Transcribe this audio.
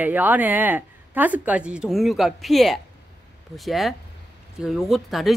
이 안에 5가지 종류가 피해. 보시에. 지금 요것도 다르지.